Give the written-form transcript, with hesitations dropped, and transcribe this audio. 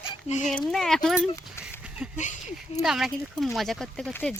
না এমন। তো আমরা কিন্তু খুব মজা করতে করতে।